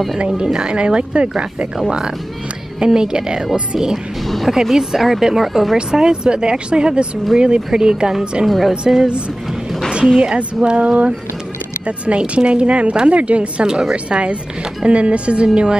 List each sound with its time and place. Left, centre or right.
0.4 s speech: centre
4.3 s speech: centre
5.9 s speech: centre
8.5 s speech: centre
8.8 s speech: right
10.3 s speech: right
12.2 s speech: right